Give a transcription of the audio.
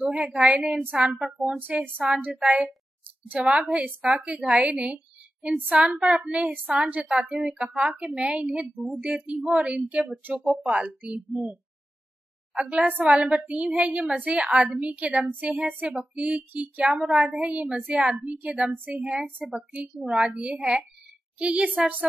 2 है, गाय ने इंसान पर कौन से एहसान जताए? जवाब है इसका कि गाय ने इंसान पर अपने एहसान जताते हुए कहा कि मैं इन्हें दूध देती हूँ और इनके बच्चों को पालती हूँ। अगला सवाल नंबर 3 है, ये मज़े आदमी के दम से हैं से बकरी की क्या मुराद है? ये मज़े आदमी के दम से हैं से बकरी की मुराद ये है कि ये।